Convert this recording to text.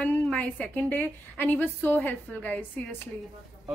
My second day, and he was so helpful, guys, seriously.